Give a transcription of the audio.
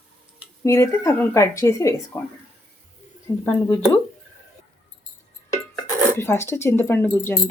మీరైతే సగం కట్ చేసి వేసుకోండి. చింతపండు గుజ్జు ఫస్ట్ చింతపండు గుజ్జు అంతా.